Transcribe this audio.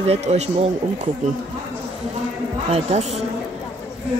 Werdet euch morgen umgucken, weil das.